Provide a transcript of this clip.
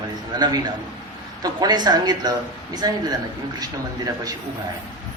समजा नवीन आलो, तर कोणी सांगितलं, मी सांगितलं त्यांना की मी कृष्ण मंदिरापाशी उभा आहे.